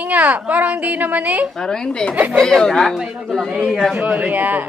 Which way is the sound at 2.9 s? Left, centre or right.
Centre.